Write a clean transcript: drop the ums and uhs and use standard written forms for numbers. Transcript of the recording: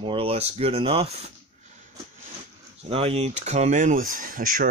More or less good enough. So now you need to come in with a sharp